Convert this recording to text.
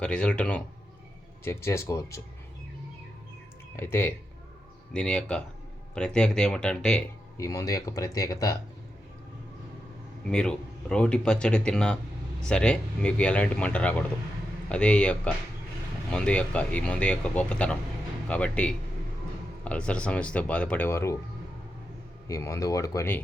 రిజల్ట్ను check చేసుకోవచ్చు. అయితే దీని యొక్క ప్రత్యేకత ఏమిటంటే, ఈ మందు యొక్క ప్రత్యేకత, మీరు రోటి పచ్చడి తిన్నా సరే మీకు ఎలాంటి మంట రాకూడదు. అదే ఈ మందు యొక్క గొప్పతనం. కాబట్టి అల్సర్ సమస్యతో బాధపడేవారు ఈ మందు వాడుకొని.